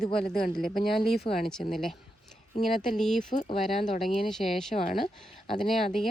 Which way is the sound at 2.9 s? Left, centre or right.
Centre.